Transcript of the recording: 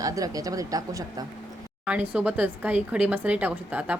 अद्रक याच्यामध्ये टाकू शकता आणि सोबतच काही खडे मसाले टाकू शकता. आता.